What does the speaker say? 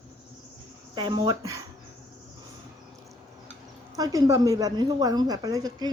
แต่หมด ถ้ากินบะหมี่แบบนี้ทุกวันสงสัยป้าเล็กจะกลิ้ง